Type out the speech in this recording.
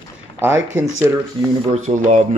I consider it the universal love.